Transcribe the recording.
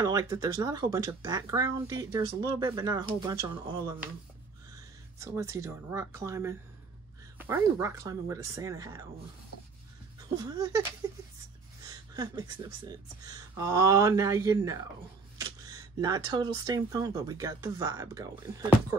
Of like that there's not a whole bunch of background. There's a little bit, but not a whole bunch on all of them. So what's he doing? Rock climbing? Why are you rock climbing with a Santa hat on? What? That makes no sense. Oh, now you know. Not total steampunk, but we got the vibe going. And of course,